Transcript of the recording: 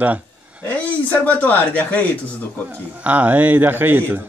Da. Ei, sărbătoare, di ahãitu s-duc copii. A, ei, di ahãitu.